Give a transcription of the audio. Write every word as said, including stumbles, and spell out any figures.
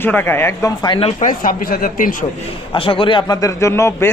টাকা একদম final price ছাব্বিশ হাজার তিনশো। আশা করি আপনাদের জন্য বেস্ট।